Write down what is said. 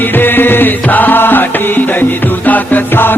रे साठी दही दुधात.